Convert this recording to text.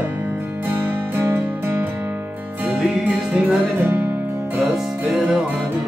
Feliz Navidad, próspero.